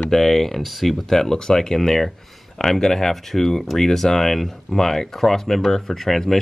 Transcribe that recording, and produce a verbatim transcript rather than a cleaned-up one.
Today and see what that looks like in there. I'm gonna have to redesign my cross member for transmission.